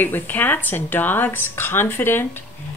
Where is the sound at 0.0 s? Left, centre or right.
Left.